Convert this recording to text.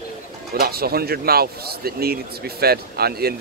Well, that's 100 mouths that needed to be fed, and at the end